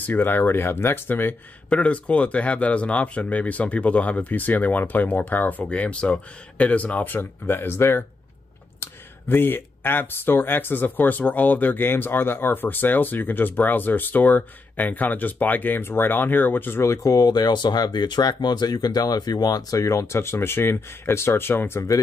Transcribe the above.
That I already have next to me. But it is cool that they have that as an option. Maybe some people don't have a PC and they want to play more powerful games, so it is an option that is there. The App Store X is, of course, where all of their games are that are for sale, so you can just browse their store and kind of just buy games right on here, which is really cool. They also have the attract modes that you can download if you want, so you don't touch the machine. It starts showing some video.